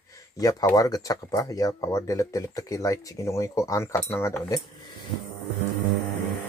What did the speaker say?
Ia power gitchakgipa, ia power delep delep dake light ching·e donga, iko on ka·atna anga da·ode.